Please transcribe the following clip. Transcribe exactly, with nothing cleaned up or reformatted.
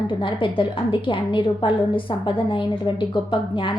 అంటున్నారు పెద్దలు. అందుకే అన్ని రూపాల్లోని సంపదనైనటువంటి గొప్ప జ్ఞాన.